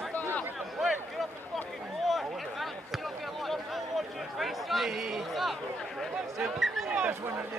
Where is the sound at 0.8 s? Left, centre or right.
Centre.